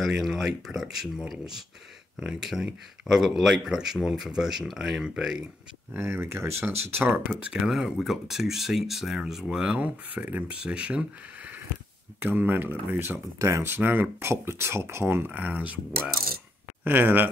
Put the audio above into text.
Rebellion late production models. Okay, I've got the late production one for version A and B. There we go. So that's the turret put together. We've got the two seats there as well, fitted in position. Gun mantlet moves up and down. So now I'm going to pop the top on as well. Yeah, that